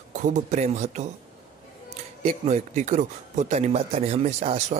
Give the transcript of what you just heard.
ખૂબ પ્રેમ હતો. એકનો એક દીકરો પોતાની માતાને હંમેશા આંસુ.